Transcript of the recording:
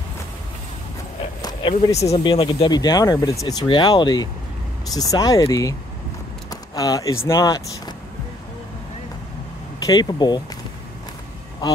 Everybody says I'm being like a Debbie Downer, but it's reality. Society is not capable.